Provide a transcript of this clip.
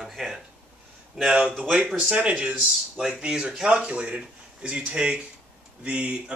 On hand. Now, the way percentages like these are calculated is you take the